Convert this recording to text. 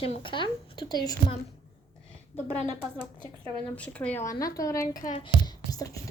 Szymka. Tutaj już mam dobrane paznokcie, które będę przyklejała na tą rękę. Wystarczy.